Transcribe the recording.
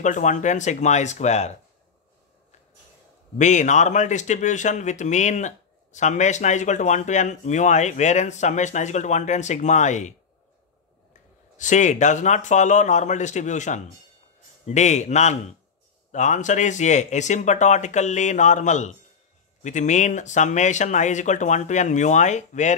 Equal to 1 to n sigma I square. B. Normal distribution with mean summation I is equal to 1 to n mu I, variance summation I is equal to 1 to n sigma I. C. Does not follow normal distribution. D. None. The answer is A. Asymptotically normal with mean summation I is equal to 1 to n mu I,